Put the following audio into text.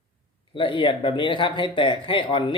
ละเอียดแบบนี้นะครับ ให้แตกให้อ่อน